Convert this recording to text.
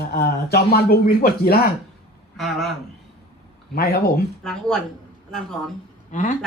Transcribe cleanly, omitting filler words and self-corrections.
จอมมารบูมีทั้งหมดกี่ร่าง ห้าร่าง ไม่ครับผม ร่างอ้วนร่างผอม อ่ะฮะ